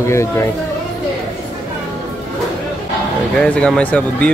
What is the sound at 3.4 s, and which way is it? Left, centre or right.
Speech, centre.